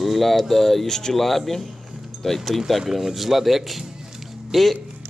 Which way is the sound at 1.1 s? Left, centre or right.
Centre.